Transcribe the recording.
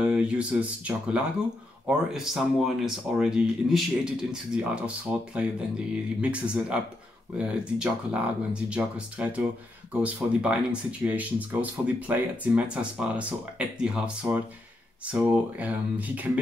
Uses Gioco Largo, or if someone is already initiated into the art of swordplay, then he mixes it up, the Gioco Largo and the Gioco Stretto, goes for the binding situations, goes for the play at the mezza spada, so at the half sword. So he can